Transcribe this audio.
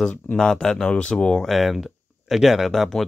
Not that noticeable. And again, at that point,